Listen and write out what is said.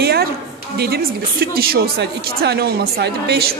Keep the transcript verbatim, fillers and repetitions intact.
Eğer dediğimiz gibi süt dişi olsaydı, iki tane olmasaydı beş.